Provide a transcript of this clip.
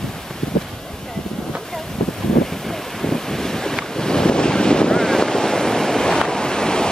Okay.